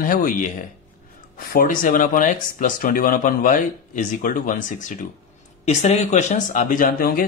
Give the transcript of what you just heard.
है वो ये है 47 upon x plus 21 upon y is equal to 162। इस तरह के क्वेश्चंस आप भी जानते होंगे।